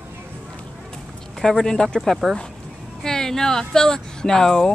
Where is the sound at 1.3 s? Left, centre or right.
Centre.